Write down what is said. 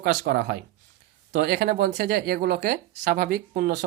প্রকাশ করা হয়। তো এখানে বলছে যে এগুলোকে স্বাভাবিক পূর্ণ।